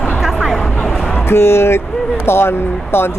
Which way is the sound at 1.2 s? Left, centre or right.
Left.